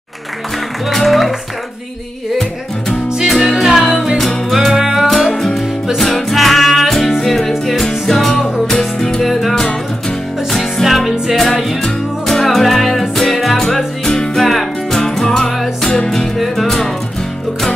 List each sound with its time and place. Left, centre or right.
0.8 s music: centre
3.3 s music: centre
5.0 s music: centre
9.2 s music: centre
16.3 s music: centre